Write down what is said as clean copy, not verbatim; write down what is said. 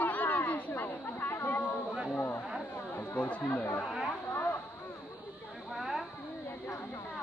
哇，好高清的。